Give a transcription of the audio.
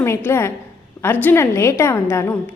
சமயத்தில் அர்ஜுனன் லேட்டாக வந்தாலும்